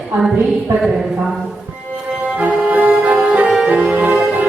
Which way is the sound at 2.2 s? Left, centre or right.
Right.